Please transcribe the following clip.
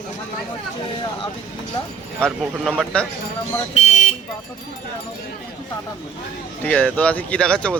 আমার নাম হচ্ছে আবিদ বিল্লা। আর ফোন নাম্বারটা? ফোন নাম্বার হচ্ছে 9062932558। ঠিক আছে, তো আজকে কী দেখাচ্ছ?